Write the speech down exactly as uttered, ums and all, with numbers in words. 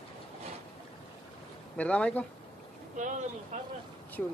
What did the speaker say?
¿Verdad, Michael? Claro, de mojarra. Chul.